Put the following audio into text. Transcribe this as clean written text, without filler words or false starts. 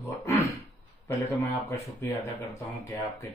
पहले तो मैं आपका शुक्रिया अदा करता हूँ कि आपके।